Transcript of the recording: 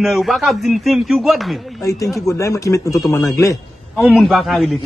Nan yo pa ka ap di m thank you God men. Ay, thank you God la, e mwen ki met non tonton m an anglè. On moun pa ka rele.